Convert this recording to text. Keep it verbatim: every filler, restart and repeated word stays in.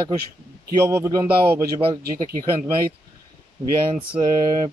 Jakoś kijowo wyglądało, będzie bardziej taki handmade, więc.